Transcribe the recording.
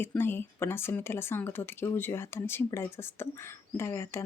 येत नाही, पण असं मी त्याला सांगत होते की उजव्या हाताने शिंपडायचं असतं, डाव्या हाताने.